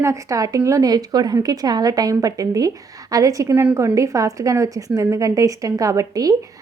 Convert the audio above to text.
నాకు స్టార్టింగ్లో నేర్చుకోవడానికి చాలా టైం పట్టింది. అదే చికెన్ అనుకోండి ఫాస్ట్గానే వచ్చేసింది, ఎందుకంటే ఇష్టం కాబట్టి.